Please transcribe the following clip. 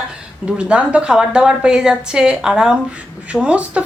দুর্দান্ত খাবার দাবার পেয়ে যাচ্ছে, আরাম সমস্ত।